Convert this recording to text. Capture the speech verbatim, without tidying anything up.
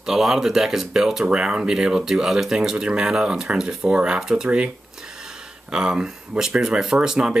A lot of the deck is built around being able to do other things with your mana on turns before or after three. Um, which brings my first non-basic.